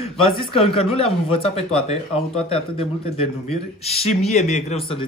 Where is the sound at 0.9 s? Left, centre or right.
Centre.